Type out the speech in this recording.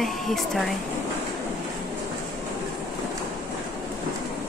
History.